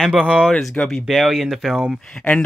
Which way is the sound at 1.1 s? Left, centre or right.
Centre.